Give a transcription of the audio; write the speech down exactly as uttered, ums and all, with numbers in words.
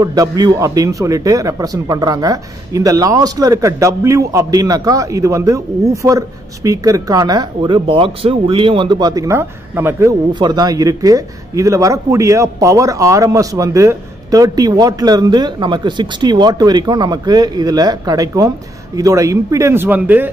W அப்படின்னு சொல்லிட்டு represent பண்றாங்க. இந்த லாஸ்ட்ல இருக்க டபிள்யூ அப்படின்னாக்கா இது வந்து ஊஃபர் ஸ்பீக்கருக்கான ஒரு பாக்ஸ். உள்ளேயும் வந்து பாத்தீங்கன்னா நமக்கு ஊஃபர் தான் இருக்கு. இதுல வரக்கூடிய பவர் ஆர்எம்எஸ் வந்து தேர்ட்டி வாட்ல இருந்து நமக்கு சிக்ஸ்டி what வரைக்கும் நமக்கு இதுல கிடைக்கும். இதோட இம்பிடன்ஸ் வந்து